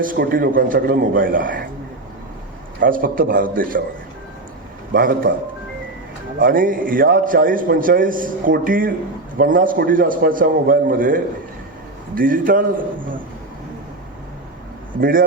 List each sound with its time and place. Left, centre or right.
0.0 s a man's voice: right
2.8 s a man's voice: right
4.9 s a man's voice: right
6.4 s a man's voice: right